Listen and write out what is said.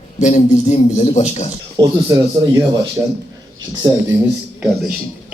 Benim bildiğim bileli başkan. 30 sene sonra yine başkan. Çok sevdiğimiz kardeşim.